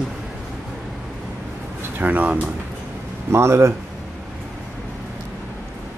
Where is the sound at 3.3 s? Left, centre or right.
Right.